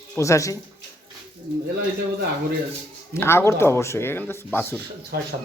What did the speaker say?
85। এলা এটা বোধহয় আগরে আছে। আগর তো অবশ্যই, এখানে তো বাছুর। 6-7।